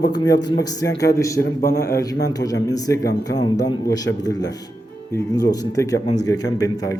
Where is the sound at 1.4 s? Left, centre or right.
Left.